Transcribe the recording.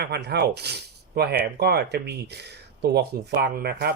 5,000 เท่า ตัวแถมก็จะมีตัวหูฟังนะครับ